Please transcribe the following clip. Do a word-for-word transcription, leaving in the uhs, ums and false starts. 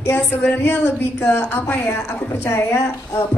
Ya, sebenarnya lebih ke apa ya? Aku percaya uh,